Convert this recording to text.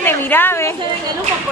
Mira, ve.